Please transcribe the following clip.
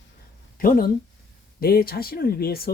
벼는 내 자신을 위해서.